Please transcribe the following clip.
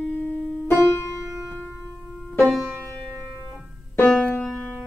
(no speech)